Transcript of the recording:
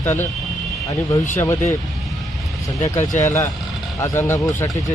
आलं आणि भविष्यामध्ये संध्याकाळच्या याला आज अण्णाभाऊ साठेचे.